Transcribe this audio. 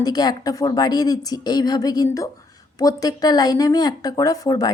দিকে একটা 4 বাড়িয়ে দিচ্ছি। এইভাবে কিন্তু প্রত্যেকটা লাইনে আমি একটা করে 4 বাড়িয়ে।